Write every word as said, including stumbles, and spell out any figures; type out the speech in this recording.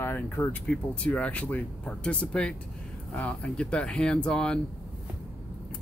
I encourage people to actually participate uh, and get that hands-on.